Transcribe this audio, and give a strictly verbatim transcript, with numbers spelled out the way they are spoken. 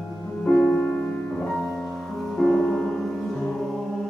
(no speech)